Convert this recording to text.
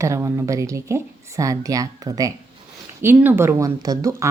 ಉತ್ತರವನ್ನು ಬರೀಲಿಕ್ಕೆ ಸಾಧ್ಯ ಆಗ್ತದೆ. ಇನ್ನು ಬರುವಂಥದ್ದು.